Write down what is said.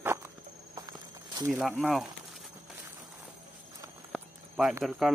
Tui lak nau. Pipe darkar.